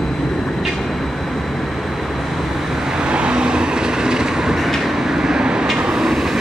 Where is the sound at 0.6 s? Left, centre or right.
Centre.